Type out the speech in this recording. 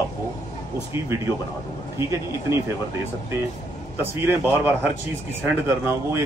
आपको उसकी वीडियो बना दूंगा। ठीक है जी, इतनी फेवर दे सकते हैं। तस्वीरें बार बार हर चीज़ की सेंड करना वो एक।